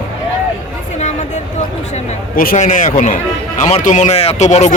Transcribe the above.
দিছি না, আমাদের তো পুষে না। পোষায় নাই এখনো। আমার তো মনে হয় এত বড়।